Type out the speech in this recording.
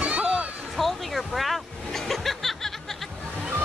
She's holding her breath.